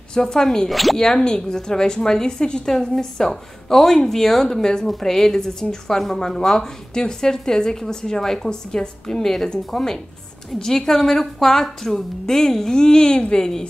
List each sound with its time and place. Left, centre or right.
0.1 s speech: centre
0.7 s speech: centre
0.9 s speech: centre